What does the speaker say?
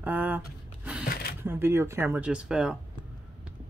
My video camera just fell.